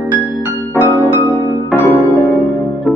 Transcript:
(no speech)